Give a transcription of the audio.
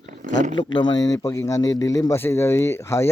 Kadlok naman ini pag ingani dilim, basi daw hayag.